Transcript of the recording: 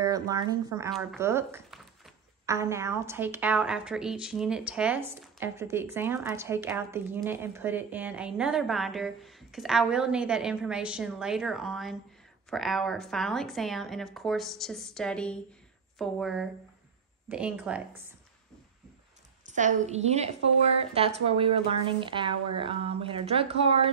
Learning from our book, I now take out after each unit test, after the exam, I take out the unit and put it in another binder because I will need that information later on for our final exam and of course to study for the NCLEX. So unit 4, that's where we were learning our, we had our drug cards.